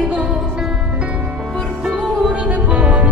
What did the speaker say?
Por puro deporte.